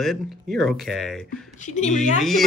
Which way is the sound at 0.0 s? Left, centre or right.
Centre.